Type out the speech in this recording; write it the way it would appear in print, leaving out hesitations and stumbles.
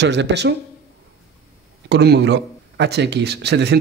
De peso, con un módulo HX700.